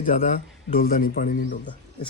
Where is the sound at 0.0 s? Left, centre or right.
Left.